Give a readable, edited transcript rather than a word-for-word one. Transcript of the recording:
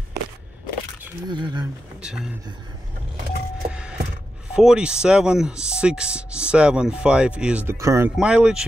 47,675 is the current mileage.